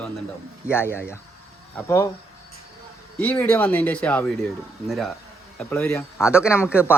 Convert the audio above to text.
വന്നിട്ടുണ്ടാവും. യാ യാ യാ. അപ്പോ ഈ വീഡിയോ വന്നതിന്റെ ശേഷം ആ വീഡിയോ വരും. ഇന്ന് എപ്പോഴാ വരിക? അതൊക്കെ നമുക്ക്.